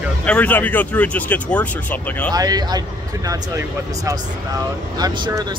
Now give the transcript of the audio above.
Every time you go through, it just gets worse or something, huh? I could not tell you what this house is about. I'm sure there's